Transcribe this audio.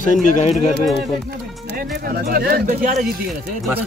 हुसैन भी गाइड कर रहे हैं ऊपर।